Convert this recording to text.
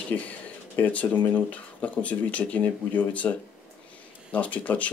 Těch 5-7 minut na konci druhé třetiny Budějovice nás přitlačili.